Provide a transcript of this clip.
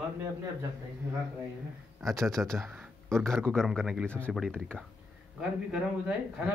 बाद में अपने आप जलता है, इसमें राख रहेगा ना। अच्छा, और घर को गर्म करने के लिए सबसे बढ़िया तरीका। घर भी गर्म होता है, खाना।